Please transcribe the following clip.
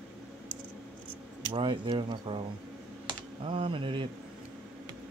Right there's my problem. I'm an idiot.